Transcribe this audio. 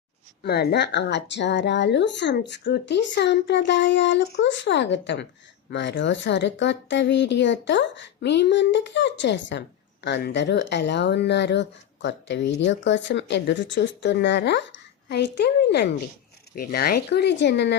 మన ఆచారాలు, సంస్కృతి, సాంప్రదాయాలకు స్వాగతం. మరో సరికొత్త వీడియోతో మీ ముందుకు వచ్చేసాం. అందరూ ఎలా ఉన్నారు? కొత్త వీడియో కోసం ఎదురు చూస్తున్నారా? అయితే వినండి. వినాయకుడి జననం.